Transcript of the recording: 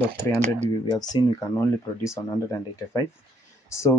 Of 300, we have seen we can only produce 185. So